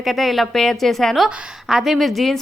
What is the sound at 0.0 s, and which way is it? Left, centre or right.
A woman's voice, centre.